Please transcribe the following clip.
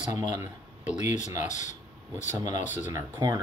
Someone believes in us, when someone else is in our corner.